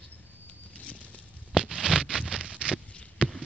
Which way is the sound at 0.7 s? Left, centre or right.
Left.